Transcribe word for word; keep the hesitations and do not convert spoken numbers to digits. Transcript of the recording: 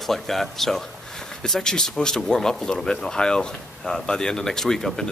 Like that. So it's actually supposed to warm up a little bit in Ohio uh, by the end of next week, up into